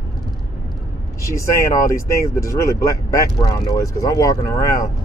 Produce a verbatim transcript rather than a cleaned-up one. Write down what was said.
She's saying all these things, but it's really black background noise because I'm walking around.